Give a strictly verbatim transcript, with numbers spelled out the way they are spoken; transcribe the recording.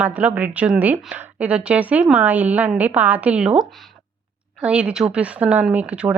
మధ్యలో బ్రిడ్జ్ ఉంది. ఇది వచ్చేసి మా ఇల్లు అండి, పాతిల్లు. ఇది చూపిస్తున్నాను మీకు చూడండి.